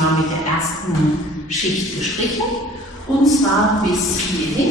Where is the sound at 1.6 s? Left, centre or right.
Centre.